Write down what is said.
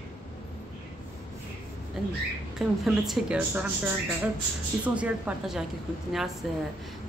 قيمة ما تسكر صراحة مثلا بعد l'essentiel partager كي كنت ناس.